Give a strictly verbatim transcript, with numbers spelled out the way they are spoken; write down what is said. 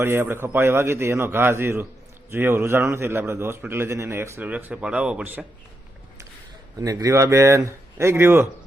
આપણે ખપાળી વાગી હતી, એનો ઘા ઝીરો જોઈએ એવું રૂઝાણું નથી, એટલે આપણે હોસ્પિટલે જઈને એને એક્સરે વેક્સરે પડાવવો પડશે. અને ગ્રીવાબેન, એ ગ્રીવો.